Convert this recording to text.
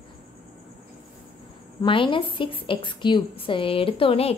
Minus 6x cube. So எடுத்தோடனே.